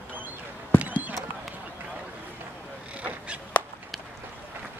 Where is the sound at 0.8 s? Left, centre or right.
Right.